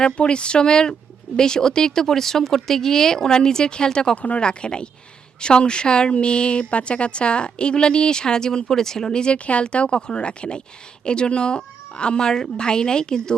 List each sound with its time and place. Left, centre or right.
0.0 s speech: left